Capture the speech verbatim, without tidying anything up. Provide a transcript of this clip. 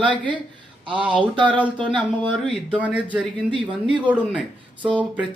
అలాగే ఆ అవతారాలతోనే అమ్మవారు యుద్ధం అనేది జరిగింది. ఇవన్నీ కూడా ఉన్నాయి. సో ప్రతి.